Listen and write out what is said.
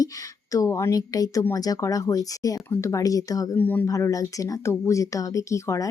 তো অনেকটাই তো মজা করা হয়েছে, এখন তো বাড়ি যেতে হবে, মন ভালো লাগছে না, তবুও যেতে হবে, কি করার।